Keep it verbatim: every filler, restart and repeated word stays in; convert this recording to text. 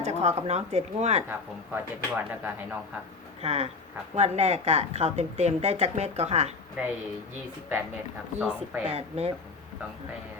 จะขอกับน้องเจ็ดงวด ครับผมขอเจ็ดงวดแล้วก็ให้น้องพัก ค่ะ ครับ งวดแรกอะเขาเต็มๆได้จักเม็ดก็ค่ะ ได้ยี่สิบแปดเมตรครับ ยี่สิบแปดเม็ด สองแปด